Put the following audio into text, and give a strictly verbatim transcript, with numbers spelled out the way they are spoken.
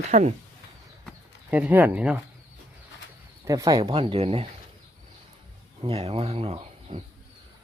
ท่าน เฮ็ดเฮือนนี่เนาะ แต่ไฟก็บ่ทันเดินเนี่ย ใหญ่ออกมาข้างนอก.